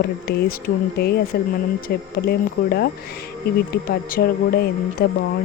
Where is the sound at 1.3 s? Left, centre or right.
Left.